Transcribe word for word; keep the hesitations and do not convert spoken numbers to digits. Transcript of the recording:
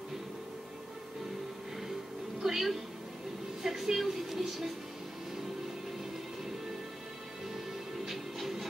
これより作戦を説明します。